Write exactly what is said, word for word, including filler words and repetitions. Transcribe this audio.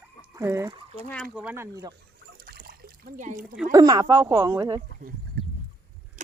เออ ตัวงามกว่าวันนั้นนี่ดอก มันใหญ่ เอ้ยหมาเฝ้าของไว้เฮ้ย